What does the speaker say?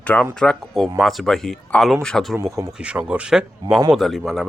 Drum truck ও মাছবাহী আলম সাধুর মুখোমুখি সংঘর্ষে মোহাম্মদ আলী নামে।